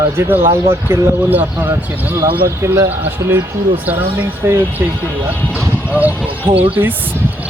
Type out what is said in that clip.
যেটা লালবাগ কেল্লা বলে আপনারা চেনেন। লালবাগ কেল্লা আসলে পুরো সারাউন্ডিংসটাই হচ্ছে এই কেল্লা, ফোর্ট ইস।